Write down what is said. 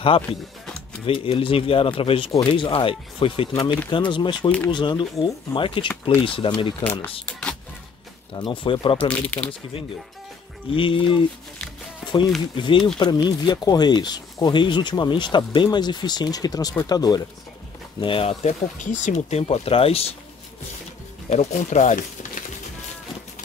Rápido. Eles enviaram através dos Correios. Ah, foi feito na Americanas, mas foi usando o Marketplace da Americanas. Tá? Não foi a própria Americanas que vendeu. E veio para mim via Correios. Correios ultimamente está bem mais eficiente que transportadora, né? Até pouquíssimo tempo atrás era o contrário.